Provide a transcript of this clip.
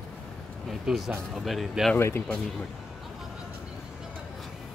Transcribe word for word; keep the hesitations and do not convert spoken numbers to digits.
My two sons over here. They are waiting for me.